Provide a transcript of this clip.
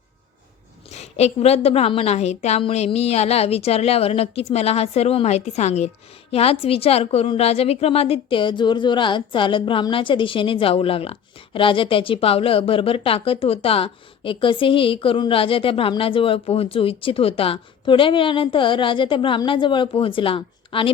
एक वृद्ध ब्राह्मण आहे, त्यामुळे मी याला विचारल्यावर नक्कीच मला हा सर्व माहिती सांगेल. ह्याच विचार करून राजा विक्रमादित्य जोरजोरात चालत ब्राह्मणाच्या दिशेने जाऊ लागला. राजा त्याची पावलं भरभर टाकत होता. कसेही करून राजा त्या ब्राह्मणाजवळ पोहोचू इच्छित होता. थोड्या वेळानंतर राजा त्या ब्राह्मणाजवळ पोहोचला आणि.